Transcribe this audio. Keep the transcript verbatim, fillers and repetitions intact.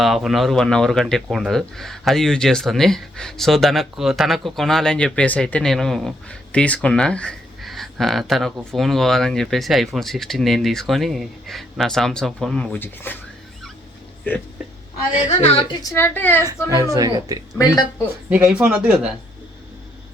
Half an hour one hour కంటే ఎక్కువ ఉండదు. అది యూజ్ చేస్తుంది. సో తనకు తనకు కొనాలని చెప్పేసి అయితే నేను తీసుకున్నా. ఆ, తనకు ఫోన్ కావాలని చెప్పేసి ఐఫోన్ సిక్స్టీన్ నేను తీసుకొని నా సామ్సంగ్ ఫోన్ మా బుజ్జికి. అదేదో నాకు ఇచ్చినట్టు చేస్తున్నావు అది సంగతి. బిల్డప్. నీకు ఐఫోన్ వద్దు కదా?